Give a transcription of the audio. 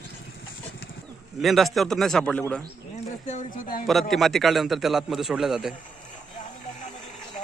Main रस्त्यावर तर नाही सापडले कुठं. परत ती माती काढल्यानंतर त्याला आतमध्ये सोडल्या जाते.